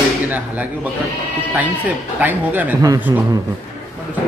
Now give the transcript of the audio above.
हालांकि वो बकरा कुछ टाइम से टाइम हो गया मेरे पास उसको, बट उसको।